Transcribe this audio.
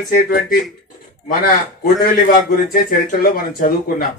తెలిసేటువంటి మన కూడవెల్లి వాగు గురించే చరిత్రలో మనం చదువుకున్నాం.